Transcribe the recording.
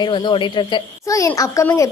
வந்து ஓடிட்டு இருக்கு. So in upcoming.